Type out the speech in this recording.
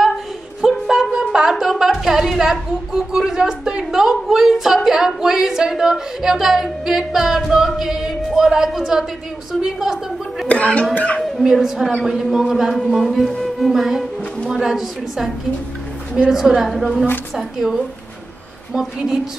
फुटपाथमा बाटोमा फ्यालिरहेको कुकुर जस्तै न कोही छ त्यहाँ, कोही छैन। एउटा बेडमा न केही ओराएको छ त्यति सुबिङ कस्तमको। आमा, मेरो छोरा मैले मङ्गलबार गुमाएँ। म राजेश्वरी साक्य, मेरो छोरा रौनक साक्य हो। म पीडित छु।